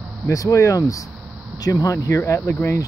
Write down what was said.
Miss Williams, Jim Hunt here at LaGrange.